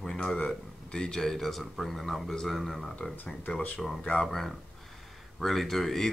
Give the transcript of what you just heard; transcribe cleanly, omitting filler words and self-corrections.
We know that DJ doesn't bring the numbers in, and I don't think Dillashaw and Garbrandt really do